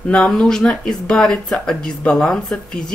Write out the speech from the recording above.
Нам нужно избавиться от дисбаланса в